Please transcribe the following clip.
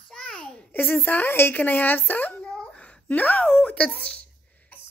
It's inside. Can I have some? No. No, that's.